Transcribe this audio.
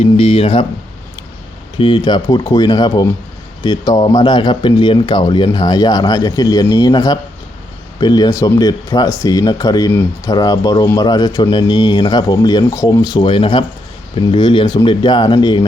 นดีนะครับ ที่จะพูดคุยนะครับ ผมติดต่อมาได้ครับเป็นเหรียญเก่าเหรียญหายากนะฮะอย่างเช่นเหรียญนี้นะครับ เป็นเหรียญสมเด็จพระศรีนครินทราบรมราชชนนีนะครับ ผมเหรียญคมสวยนะครับ เป็นหรือเหรียญสมเด็จย่านั่นเอง